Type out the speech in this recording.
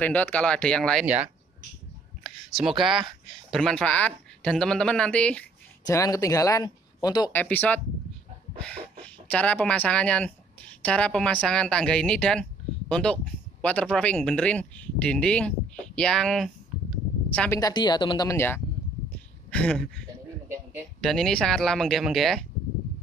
Rendot kalau ada yang lain ya. Semoga bermanfaat dan teman-teman nanti jangan ketinggalan untuk episode cara pemasangan tangga ini dan untuk waterproofing benerin dinding yang samping tadi ya teman-teman ya. Dan ini sangatlah menggeh-menggeh.